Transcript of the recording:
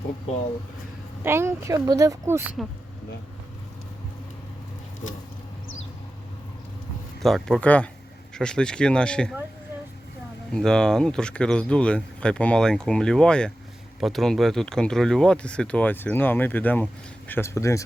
Попало. Та нічого, буде вкусно. Да. Так, поки шашлички наші, да, ну, трошки роздули, хай помаленьку умліває. Патрон буде тут контролювати ситуацію. Ну а ми підемо, зараз подивимося.